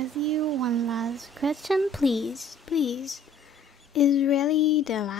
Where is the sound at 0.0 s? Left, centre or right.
Right.